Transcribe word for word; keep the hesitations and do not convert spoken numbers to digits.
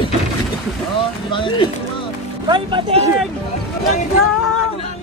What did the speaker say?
Oh, di ba? Bay, pating! Let's go!